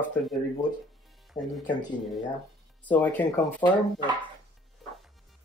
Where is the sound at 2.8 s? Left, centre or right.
Centre.